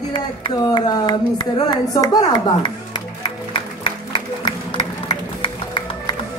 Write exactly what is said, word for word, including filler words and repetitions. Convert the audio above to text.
Director mister Lorenzo Barabba.